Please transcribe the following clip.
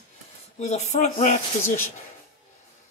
with a front rack position.